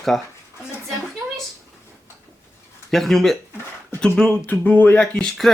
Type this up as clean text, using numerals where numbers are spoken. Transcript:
A myć zębów nie umiesz? Jak nie umie. Tu było jakiś.